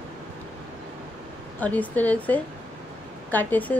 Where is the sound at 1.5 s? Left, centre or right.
Centre.